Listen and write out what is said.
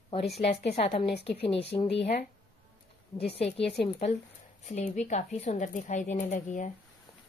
और इस लेस के साथ हमने इसकी फिनिशिंग दी है, जिससे कि ये सिंपल स्लीव भी काफ़ी सुंदर दिखाई देने लगी है।